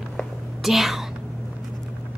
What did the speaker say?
Down.